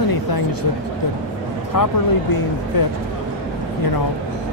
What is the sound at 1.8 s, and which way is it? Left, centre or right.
Speech, left.